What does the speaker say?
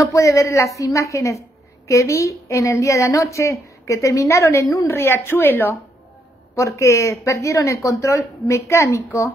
No puede ver las imágenes que vi en el día de anoche, que terminaron en un riachuelo porque perdieron el control mecánico.